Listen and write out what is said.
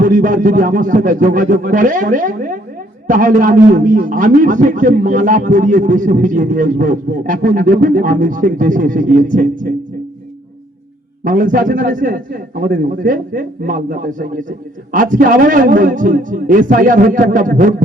পরিবার যদি আমার সাথে যোগাযোগ করে তাহলে আমি আমির শেখকে মালা পরিয়ে দেশে ফিরিয়ে নিয়ে আসবো। এখন দেখুন আমির শেখ দেশে এসে গিয়েছে। বাংলাদেশে আছে না দেশে? আমাদের দেশে মালদাতে এসে গিয়েছে। আজকে আবারও আমি বলছি, এসআইআর হচ্ছে একটা ভোট।